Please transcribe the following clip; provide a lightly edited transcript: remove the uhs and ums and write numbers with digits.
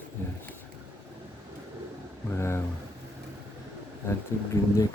Evet. Bravo. Artık günde.